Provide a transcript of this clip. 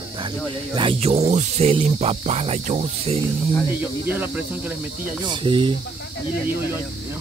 Dale. La Jocelyn, papá, la Jocelyn. Yo, y la presión que les metía yo. Sí. Y le digo yo.